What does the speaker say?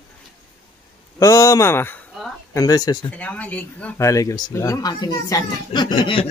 ഓ mama, എന്താ വിശേഷം? വലൈക്കും സലാം.